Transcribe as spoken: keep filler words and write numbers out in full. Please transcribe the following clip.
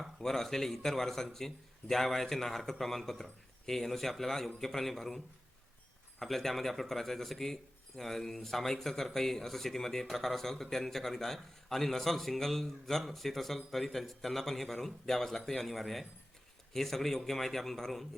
वर असलेले इतर वारसांचे द्यावयाचे ना हरकत प्रमाणपत्र, हे N O C आपल्याला योग्यपणे भरून आपल्याला त्यामध्ये अपलोड करायचं आहे. जसं की अं, सामायिकचं जर काही असं शेतीमध्ये प्रकार असेल तर त्यांच्याकरिता आहे आणि नसल, सिंगल जर शेत असेल तरी त्यांना पण हे भरून द्यावंच लागतं, हे अनिवार्य आहे. हे सगळी योग्य माहिती आपण भरून.